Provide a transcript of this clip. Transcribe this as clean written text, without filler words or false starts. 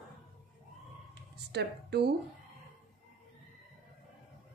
Step 2.